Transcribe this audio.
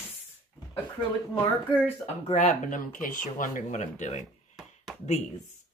Acrylic markers. I'm grabbing them in case you're wondering what I'm doing. These.